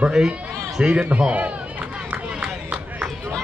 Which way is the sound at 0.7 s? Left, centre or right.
Centre.